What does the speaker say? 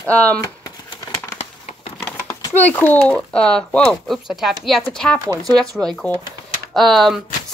It's really cool. Whoa, oops, I tapped. Yeah, it's a tap one, so that's really cool.